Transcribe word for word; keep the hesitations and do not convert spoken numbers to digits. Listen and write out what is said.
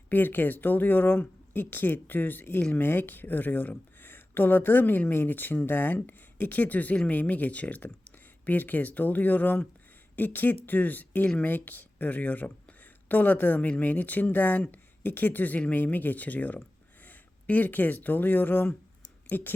Bir kez doluyorum, iki düz ilmek örüyorum. Doladığım ilmeğin içinden iki düz ilmeğimi geçirdim. Bir kez doluyorum, iki düz ilmek örüyorum. Doladığım ilmeğin içinden iki düz ilmeğimi geçiriyorum. Bir kez doluyorum, iki.